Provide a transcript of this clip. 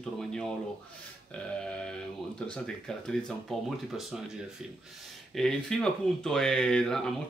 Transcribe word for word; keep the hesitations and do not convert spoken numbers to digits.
Romagnolo eh, interessante che caratterizza un po' molti personaggi del film. E il film appunto è molto